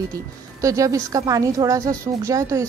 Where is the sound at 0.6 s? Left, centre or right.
Centre.